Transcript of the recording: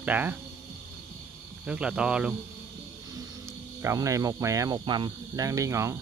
Đã rất là to luôn. Cọng này một mẹ một mầm đang đi ngọn.